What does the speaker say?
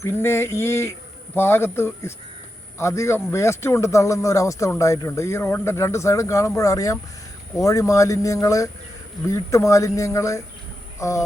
പിന്നെ ഈ ഭാഗത്ത് അധികം വേസ്റ്റ് കൊണ്ട് തള്ളുന്ന ഒരവസ്ഥ ഉണ്ടായിട്ടുണ്ട്. ഈ റോഡിന്റെ രണ്ട് സൈഡും കാണുമ്പോഴറിയാം, കോഴി മാലിന്യങ്ങൾ, വീട്ടു മാലിന്യങ്ങൾ,